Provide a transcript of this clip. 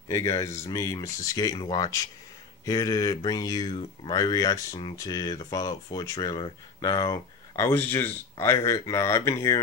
Hey guys, it's me, Mr. Skate and Watch, here to bring you my reaction to the Fallout 4 trailer. Now, I've been hearing.